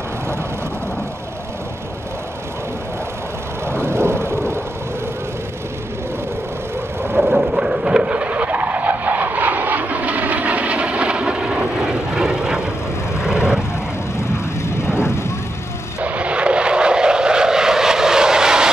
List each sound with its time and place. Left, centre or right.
3.6 s vehicle: right
7.2 s vehicle: centre
15.0 s vehicle: left
16.0 s vehicle: right